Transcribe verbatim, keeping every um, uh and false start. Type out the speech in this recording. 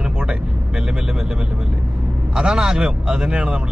പോട്ടെ, മെല്ലെ മെല്ലെ മെല്ലെ മെല്ലെ മെല്ലെ. അതാണ് ആഗ്രഹം, അത് തന്നെയാണ് നമ്മുടെ.